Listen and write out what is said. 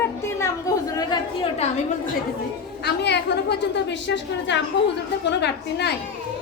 ঘাটতি না আমগো হুজুরের ঘাটতি, ওটা আমি বলতে চাইতেছি। আমি এখনো পর্যন্ত বিশ্বাস করি যে আমগো হুজুরদের কোনো ঘাটতি নাই।